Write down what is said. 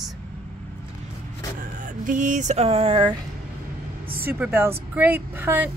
These are Superbells Grape Punch.